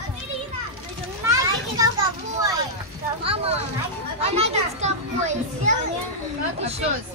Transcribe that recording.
Наггетс ковбой. Мама, а наггетс ковбой сделай.